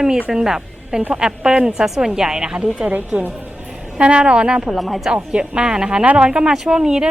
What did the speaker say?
มีเป็นแบบเป็นพวกแอปเปิลซะส่วนใหญ่นะคะ ที่จะได้กิน ถ้าหน้าร้อนนะผลไม้จะออกเยอะมากนะคะ หน้าร้อนก็มาช่วงนี้ได้。